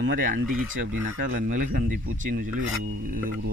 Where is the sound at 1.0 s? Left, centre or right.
Right.